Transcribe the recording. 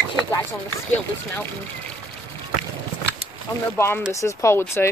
Okay, guys, I'm gonna scale this mountain. I'm gonna bomb this, as Paul would say.